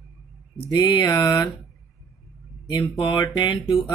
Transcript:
They are important to